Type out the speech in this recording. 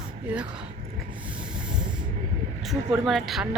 এই দেখো প্রচুর পরিমাণে ঠান্ডা।